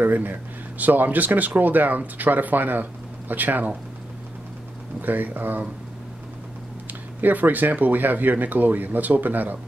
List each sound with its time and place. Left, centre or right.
0.0 s speech: right
5.0 s speech: right
6.9 s speech: right